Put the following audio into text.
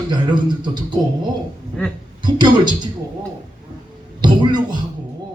여러분들도 듣고 품격을 지키고 도우려고 하고.